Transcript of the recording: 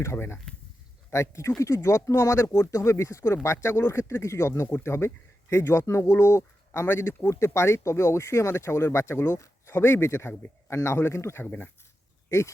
হবে না। তাই কিছু কিছু যত্ন আমাদের করতে হবে, বিশেষ করে বাচ্চাগুলোর ক্ষেত্রে কিছু যত্ন করতে হবে। সেই যত্নগুলো আমরা যদি করতে পারি তবে অবশ্যই আমাদের ছাগলের বাচ্চাগুলো সবেই বেঁচে থাকবে, আর না হলে কিন্তু থাকবে না। এই।